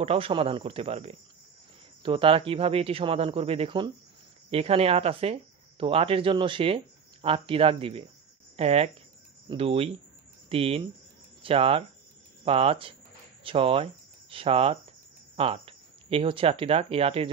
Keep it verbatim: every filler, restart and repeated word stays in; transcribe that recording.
অঙ্কটাও সমাধান করতে পারবে। তো তারা কিভাবে এটি সমাধান করবে দেখুন, এখানে আট আছে, তো আটের জন্য সে আটটি দাগ দিবে। এক, দুই, তিন, চার, পাঁচ, ছয়, সাত, আট, এই হচ্ছে আটটি দাগ। এই আটের